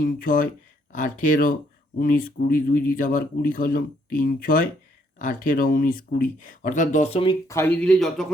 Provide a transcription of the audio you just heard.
6 18 19 20, 2 দিতে আবার 20 খাইলাম, 3 6 18 19 20, অর্থাৎ দশমিক খাইয়ে দিলে যতক্ষণ।